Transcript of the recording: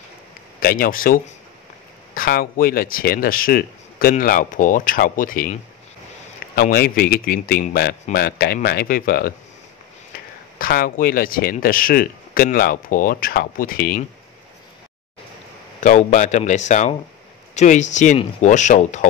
Cãi nhau suốt. 他为了钱的事跟老婆吵不停. Ông ấy vì cái chuyện tiền bạc mà cãi mãi với vợ. 他为了钱的事跟老婆吵不停。 Câu 306. 最近我手头。